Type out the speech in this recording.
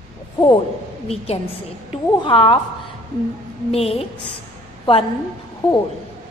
Whole, we can say. Two half makes one whole.